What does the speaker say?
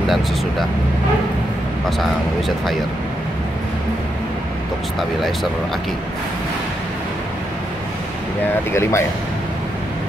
Dan sesudah pasang WZ Fire untuk stabilizer aki. Ini 35 ya.